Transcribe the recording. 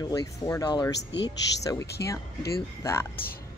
Usually $4 each, so we can't do that.